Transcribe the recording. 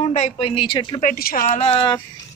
అయిపోయింది. ఈ చెట్లు పెట్టి చాలా.